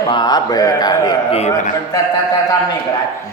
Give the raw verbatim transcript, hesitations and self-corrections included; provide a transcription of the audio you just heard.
ปาดเบกาเรียกกี่พะนะ แต่แต่แต่ทำนี่ก็ได้